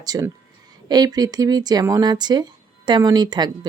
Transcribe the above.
এই পৃথিবী যেমন আছে তেমনই থাকবে।